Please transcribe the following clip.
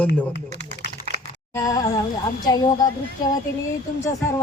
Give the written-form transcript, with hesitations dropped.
धन्यवाद. आमच्या योगा ग्रुपच्या वतीने तुमच्या सर्व.